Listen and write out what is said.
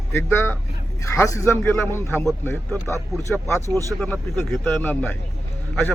एकदा हा सीझन गेला म्हणून थांबत नाही, तर पुढच्या 5 वर्ष त्यांना पिकं घेता येणार नाही. अशा.